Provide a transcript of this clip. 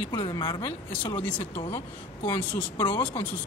Película de Marvel, eso lo dice todo, con sus pros, con sus